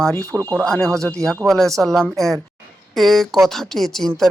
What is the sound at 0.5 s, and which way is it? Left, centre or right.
Speech, centre.